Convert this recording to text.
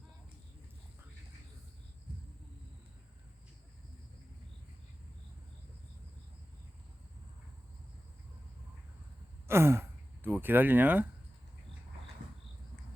누구 기다리냐?